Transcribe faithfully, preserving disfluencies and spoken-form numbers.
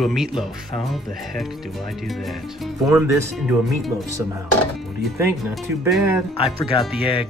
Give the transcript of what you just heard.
A meatloaf. How the heck do I do that? Form this into a meatloaf somehow. What do you think? Not too bad. I forgot the egg.